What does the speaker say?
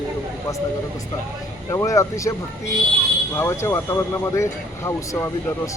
उपासना करत असतात. त्यामुळे अतिशय भक्ती भावाच्या वातावरणामध्ये हा उत्सव आम्ही दरवर्षी.